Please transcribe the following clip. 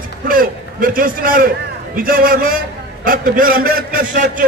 ఇప్పుడు మీరు చూస్తున్నారు విజయవాడలో doctor BR Ambedkar statue.